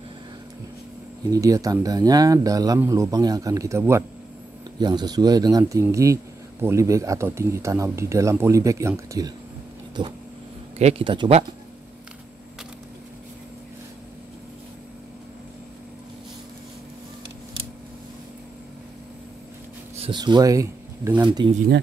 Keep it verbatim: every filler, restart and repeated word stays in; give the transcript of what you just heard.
Ini dia tandanya dalam lubang yang akan kita buat, yang sesuai dengan tinggi polybag atau tinggi tanah di dalam polybag yang kecil. Itu. Oke, kita coba. Sesuai dengan tingginya.